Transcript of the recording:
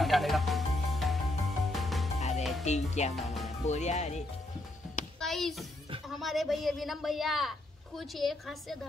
अरे टिंक्या मामा पोरी अरे. गाइस, हमारे भैया विनम भैया कुछ एक हाथ से।